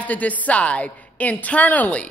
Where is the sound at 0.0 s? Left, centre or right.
Left.